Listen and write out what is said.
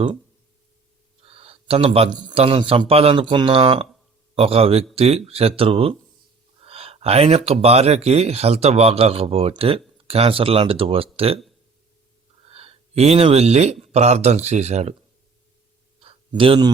తనను చంపాలనుకున్న ఒక వ్యక్తి శత్రువు, ఆయన యొక్క భార్యకి హెల్త్ బాగాకపోతే, క్యాన్సర్ లాంటిది వస్తే ఈయన వెళ్ళి ప్రార్థన చేశాడు. దేవుని.